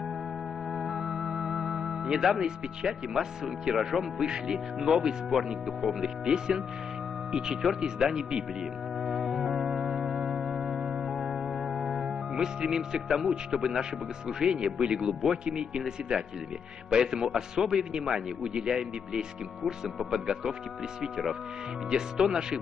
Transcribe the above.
Недавно из печати массовым тиражом вышли новый сборник духовных песен и четвертое издание Библии. Мы стремимся к тому, чтобы наши богослужения были глубокими и назидательными, поэтому особое внимание уделяем библейским курсам по подготовке пресвитеров, где 100 наших